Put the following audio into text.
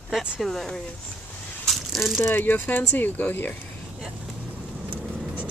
That's hilarious. And you're fancy, you go here. Yeah.